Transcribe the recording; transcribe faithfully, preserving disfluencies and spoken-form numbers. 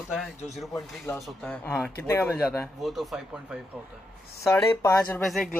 होता है जो zero point three glass होता है। हाँ, कितने का मिल जाता है? वो तो five point five का होता है। साढ़े पाँच रुपये से।